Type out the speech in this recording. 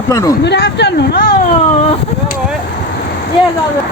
Afternoon. Good afternoon. Oh. Yes.